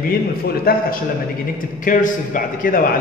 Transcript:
من فوق لتحت عشان لما نيجي نكتب cursive بعد كده.